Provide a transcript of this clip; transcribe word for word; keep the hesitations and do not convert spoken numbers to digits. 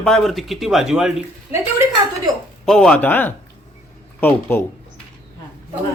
पाय वरती किती भाजी वाढली. नाही, तेवढी खातो देव. पाहू आता हा, पाहू पाहू.